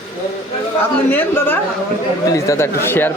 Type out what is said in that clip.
আপনি নেন দাদা। প্লিজ দাদা, একটু শেয়ার।